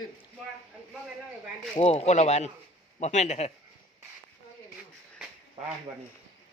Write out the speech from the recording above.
บ่แม่นเราหวานเด้ โอ้ คนละหวาน บ่แม่นเด้อ ไปบัดนี้